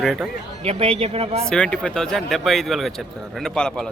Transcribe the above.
Rate? 75 చెప్పినప్పా. 75,000, 75,000గా చెప్తున్నారు. రెండు పాల పాల.